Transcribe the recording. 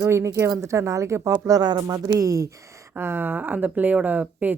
இன்றைக்கே வந்துட்டால் நாளைக்கே பாப்புலர் ஆகிற மாதிரி அந்த பிள்ளையோட பேச்சு.